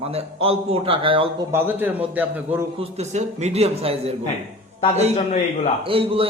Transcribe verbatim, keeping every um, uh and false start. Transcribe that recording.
মানে অল্প টাকায়, অল্প বাজেটের মধ্যে আপনি গরু খুঁজতেছেন, মিডিয়াম সাইজের গরু, হ্যাঁ, তাদের জন্য এইগুলা। এইগুলো।